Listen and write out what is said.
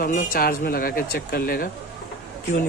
हम लोग चार्ज में लगा के चेक कर लेगा क्यों नहीं।